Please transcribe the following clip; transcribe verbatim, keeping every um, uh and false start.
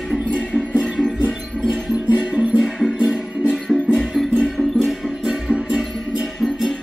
(no speech)